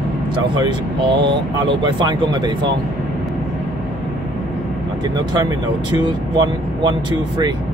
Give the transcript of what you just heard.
就去我阿老鬼返工嘅地方。啊，見到 Terminal 2 1 1 2 3。